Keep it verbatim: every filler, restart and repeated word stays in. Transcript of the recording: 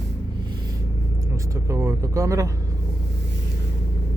Ось така яка камера.